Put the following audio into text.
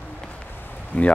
Ja.